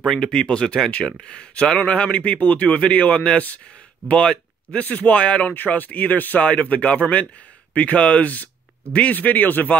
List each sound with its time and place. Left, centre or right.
0.0 s speech: centre
4.7 s speech: left
5.5 s speech: left